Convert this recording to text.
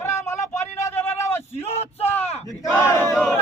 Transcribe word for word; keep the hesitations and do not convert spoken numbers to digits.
आम्हाला पाणी न देणारा सीओचा.